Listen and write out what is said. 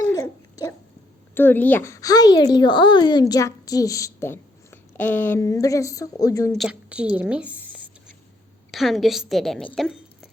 Dur Lia. Hayır Lia, o oyuncakçı işte. Burası oyuncakçı yerimiz. Tam gösteremedim.